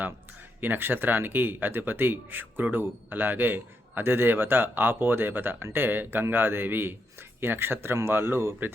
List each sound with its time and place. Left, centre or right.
0.6 s speech: right